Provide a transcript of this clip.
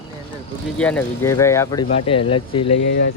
અંદર પૂગી ગયા ને વિજયભાઈ આપણી માટે લસ્સી લઈ આવ્યા.